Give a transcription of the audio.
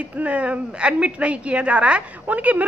Admit नहीं किया जा रहा है, उनकी।